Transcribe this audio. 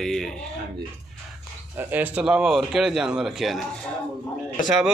صحیح ہے۔ ہاں جی۔ اس توں علاوہ ہور کیہڑے جانور رکھے نیں صاحب؟